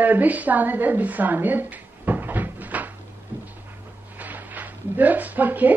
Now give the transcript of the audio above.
5 tane de bir saniye. 4 paket.